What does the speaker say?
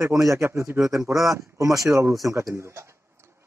Con ella aquí a principio de temporada, ¿cómo ha sido la evolución que ha tenido?